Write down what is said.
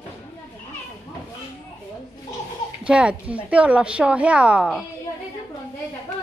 Chà, chỉ tôi là so heo.